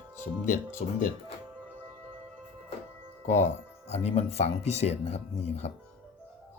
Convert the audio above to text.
สมเด็จสมเด็จ ก็อันนี้มันฝังพิเศษนะครับนี่นะครับ